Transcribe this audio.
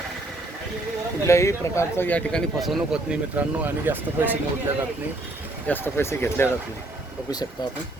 कुठल्याही प्रकारचं या ठिकाणी फसवणूक होत नाही मित्रांनो आणि जास्त पैसे मोजले जात नाही, जास्त पैसे घेतले जात नाही. बघू शकता आपण.